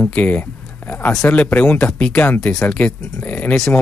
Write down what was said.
Que hacerle preguntas picantes al que en ese momento.